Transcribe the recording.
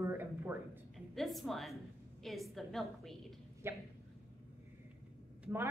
Important. And this one is the milkweed. Yep.